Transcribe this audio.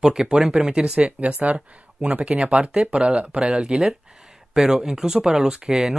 Porque pueden permitirse gastar una pequeña parte para el alquiler, pero incluso para los que no.